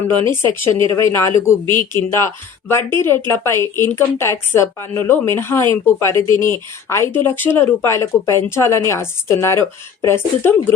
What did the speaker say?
లోని section 24B కింద వడ్డీ రేట్లపై ఇన్కమ్ ట్యాక్స్ పన్నులో మినహాయింపు పరిధిని 5 లక్షల రూపాయలకు పెంచాలని ఆశిస్తున్నారు. ప్రస్తుతం.